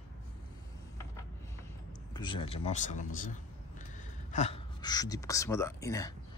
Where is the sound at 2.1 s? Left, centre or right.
Centre.